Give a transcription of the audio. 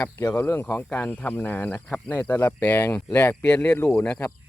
ครับเกี่ยวกับเรื่องของการทำนานะครับ ในแต่ละแปลงแลกเปลี่ยนเรียนรู้นะครับ